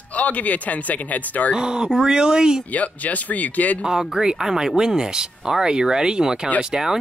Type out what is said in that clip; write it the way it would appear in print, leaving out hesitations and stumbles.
I'll give you a 10-second head start. Really? Yep, just for you, kid. Oh, great. I might win this. All right, you ready? You want to count us down?